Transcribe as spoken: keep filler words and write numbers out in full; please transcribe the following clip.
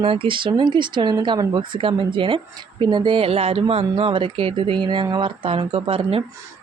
നിങ്ങൾക്ക് ഇഷ്ടം നിങ്ങൾക്ക് ഇഷ്ടമാണെന്ന് കമൻറ്റ് ബോക്സിൽ കമൻറ്റ് ചെയ്യണേ. പിന്നെ ദേ എല്ലാവരും വന്നു, അവരൊക്കെ ആയിട്ട് ഇങ്ങനെ ഞങ്ങൾ വർത്താനമൊക്കെ പറഞ്ഞു.